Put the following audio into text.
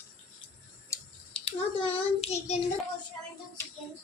Chicken.